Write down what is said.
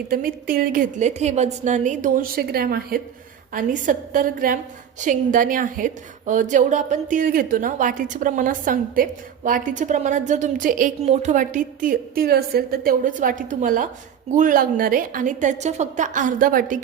इथं मी तीळ घेतलेत, हे वजनाने 200 ग्रॅम आहेत आणि 70 ग्रॅम शेंगदाणे आहेत. जेवढं आपण तीळ घेतो ना, वाटीच्या प्रमाणात सांगते, वाटीच्या प्रमाणात जर तुमचे एक मोठं वाटी तीळ असेल तर तेवढंच वाटी तुम्हाला गूळ लागणार आहे आणि त्याच्या फक्त अर्धा वाटी.